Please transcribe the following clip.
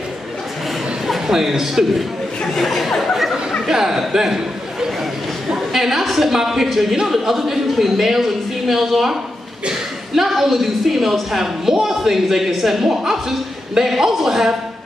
Playing stupid. God damn. And I sent my picture. You know the other difference between males and females are? Not only do females have more things they can send, more options, they also have